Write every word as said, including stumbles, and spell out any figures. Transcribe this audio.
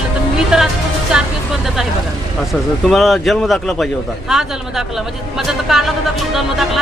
तर मी तर आजपासून चार दिवस बंदच आहे बघा. असं असं तुम्हाला जन्म दाखला पाहिजे होता. हा जन्म दाखला म्हणजे माझा तर काढला तर दाखला, जन्म दाखला.